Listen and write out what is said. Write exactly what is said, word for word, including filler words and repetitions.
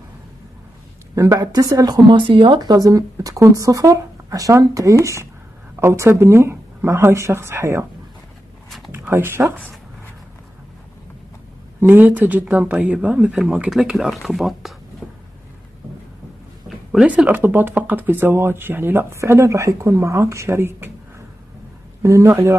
من بعد تسع الخماسيات لازم تكون صفر عشان تعيش أو تبني مع هاي الشخص حياة. هاي الشخص نيته جدا طيبة، مثل ما قلت لك الارتباط، وليس الارتباط فقط في زواج يعني، لا، فعلا راح يكون معاك شريك من النوع اللي.